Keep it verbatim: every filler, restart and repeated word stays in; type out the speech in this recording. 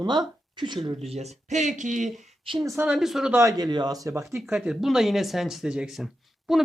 Buna küçülür diyeceğiz. Peki şimdi sana bir soru daha geliyor Asya. Bak dikkat et. Bunu da yine sen çizeceksin. Bunu